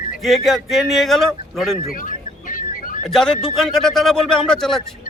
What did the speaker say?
কে কে কে নিয়ে গেল? নরেন্দ্র মোদী। যাদের দোকান কাটা তারা বলবে আমরা চালাচ্ছি।